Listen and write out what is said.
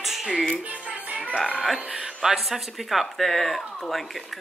Too bad. But I just have to pick up their blanket.